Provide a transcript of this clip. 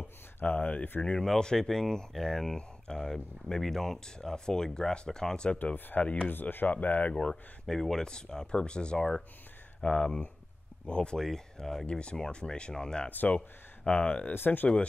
If you're new to metal shaping and maybe you don't fully grasp the concept of how to use a shop bag or maybe what its purposes are, we'll hopefully give you some more information on that. So essentially with a